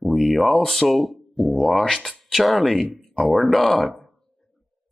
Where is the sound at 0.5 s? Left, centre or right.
Centre.